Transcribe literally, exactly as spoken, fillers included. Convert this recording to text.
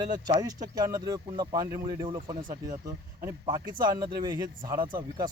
चाळीस टक्के अन्नद्रव्य पुन्हा पांढरी मुळी डेव्हलप होण्यासाठी जातं आणि बाकीचं अन्नद्रव्य हे झाडाचा विकास.